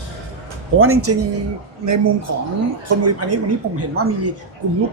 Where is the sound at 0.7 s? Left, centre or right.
Right.